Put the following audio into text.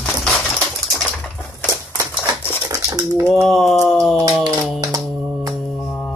Wow.